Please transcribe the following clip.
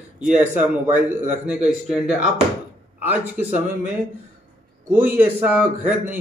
ये ऐसा मोबाइल रखने का स्टैंड है। आप आज के समय में कोई ऐसा घर नहीं।